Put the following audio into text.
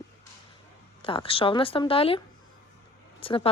Так, що в нас там далі? Це, напевно,